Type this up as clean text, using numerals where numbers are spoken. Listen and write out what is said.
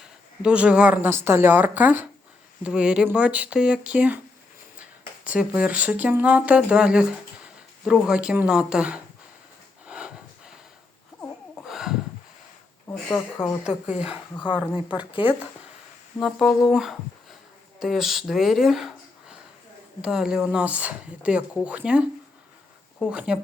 Дуже гарна столярка. Двері, бачите, які. Це перша кімната. Далі друга кімната. Отакий гарний паркет на полу. Теж двері. Далі у нас йде кухня. Кухня.